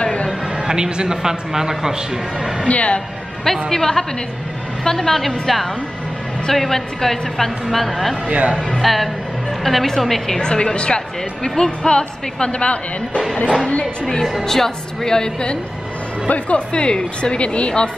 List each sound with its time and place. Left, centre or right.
0.0 s a sound: left
0.3 s a sound: right
1.0 s speech: centre
2.7 s speech: left
3.7 s a woman's voice: centre
5.1 s a woman's voice: centre
8.3 s speech: right
8.5 s speech: centre
8.8 s a woman's voice: centre
10.4 s a woman's voice: left
11.4 s a woman's voice: left
14.4 s a woman's voice: centre
16.3 s speech: left
16.7 s a woman's voice: left